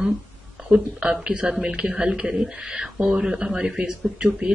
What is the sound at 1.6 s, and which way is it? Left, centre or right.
Speech, right.